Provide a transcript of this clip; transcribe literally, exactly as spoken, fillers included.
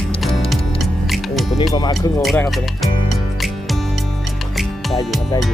โอ้ตัวนี้ประมาณครึ่งโลได้ครับตัวนี้ ได้อยู่ครับได้อยู่